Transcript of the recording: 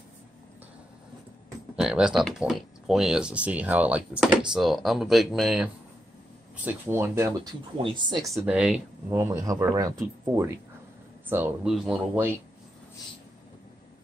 Alright, that's not the point. The point is to see how I like this case. So I'm a big man, 6'1" down to 226 today. Normally hover around 240. So losing a little weight.